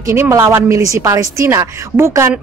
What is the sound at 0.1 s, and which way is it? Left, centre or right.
A woman's voice, right.